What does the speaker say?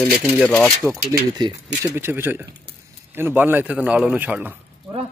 लेकिन ये रात को खुली ही थी। पीछे पीछे पीछे। ਇਹਨੂੰ ਬੰਨ੍ਹ ਲੈ ਇੱਥੇ ਤੇ ਨਾਲ ਉਹਨੂੰ ਛੱਡ ਲਾ।